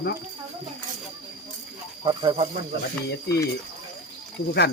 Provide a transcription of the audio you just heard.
ผัดไข่ผัดมัน สวัสดี FC ทุกท่าน